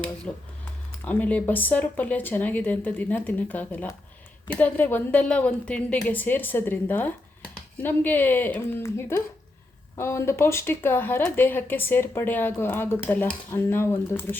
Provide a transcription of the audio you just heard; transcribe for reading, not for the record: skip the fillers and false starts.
ಯಾವಾಗಲೂ. ಆಮೇಲೆ ಬಸ್ಸಾರು ಪಲ್ಯ ಚೆನ್ನಾಗಿದೆ ಅಂತ ದಿನ ತಿನ್ನೋಕ್ಕಾಗಲ್ಲ. ಇದಾದರೆ ಒಂದಲ್ಲ ಒಂದು ತಿಂಡಿಗೆ ಸೇರಿಸೋದ್ರಿಂದ ನಮಗೆ ಇದು ಒಂದು ಪೌಷ್ಟಿಕ ಆಹಾರ ದೇಹಕ್ಕೆ ಸೇರ್ಪಡೆ ಆಗುತ್ತಲ್ಲ ಅನ್ನೋ ಒಂದು ದೃಷ್ಟಿ.